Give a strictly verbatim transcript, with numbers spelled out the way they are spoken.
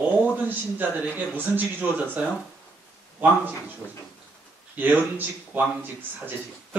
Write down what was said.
모든 신자들에게 무슨 직이 주어졌어요? 왕직이 주어집니다. 예언직, 왕직, 사제직.